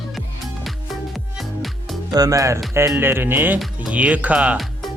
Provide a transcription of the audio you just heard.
Ömer ellerini yıka.